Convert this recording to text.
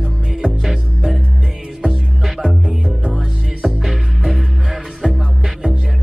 Committing to some better things. What you know about being nauseous? Never nervous like my women.